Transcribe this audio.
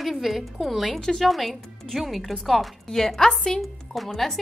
Ver com lentes de aumento de um microscópio. E é assim como nessa